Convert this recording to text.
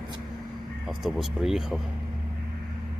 Автобус приїхав.